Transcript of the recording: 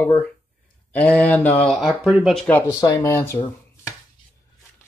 Over, and I pretty much got the same answer.